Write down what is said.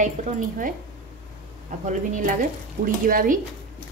ଟାଇପ୍ର ନି ହୁଏ, ଆଉ ଭଲ୍ ବି ନି ଲାଗେ, ପୁଡ଼ିଯିବା ବି।